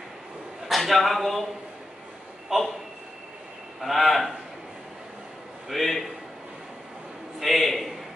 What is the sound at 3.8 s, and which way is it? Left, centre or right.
Speech, centre.